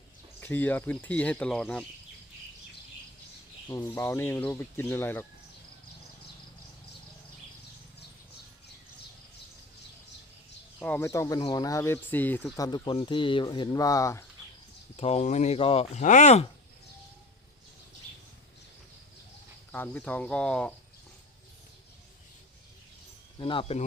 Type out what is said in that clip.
เคลียร์พื้นที่ให้ตลอดนะครับ นู่นเบานี่ไม่รู้ไปกินอะไรหรอก ก็ไม่ต้องเป็นห่วงนะครับ FC ทุกท่านทุกคนที่เห็นว่า พี่ทองไม่นี่ก็ฮะ การพี่ทองก็ ไม่น่าเป็นห่วง